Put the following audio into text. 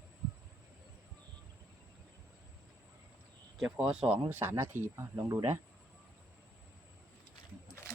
จะพอ2 หรือ 3 นาทีป่ะลองดูนะ